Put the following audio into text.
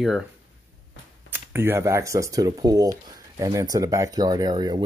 Here, you have access to the pool and into the backyard area.